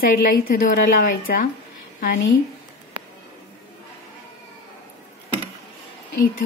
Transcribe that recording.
साईडला इथं दोरा लावायचा आणि इथं.